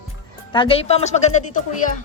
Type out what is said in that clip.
Tagay pa, mas maganda dito, kuya.